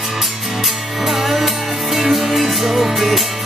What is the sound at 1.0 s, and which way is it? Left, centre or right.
Music, centre.